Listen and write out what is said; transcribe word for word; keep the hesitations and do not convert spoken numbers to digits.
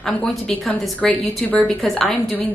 I'm going to become this great YouTuber because I'm doing